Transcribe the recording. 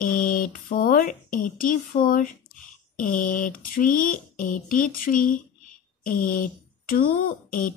8 4 84, 8 3 83, 8 2.